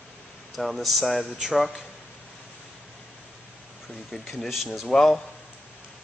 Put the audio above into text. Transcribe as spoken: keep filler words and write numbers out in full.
Down this side of the truck, pretty good condition as well.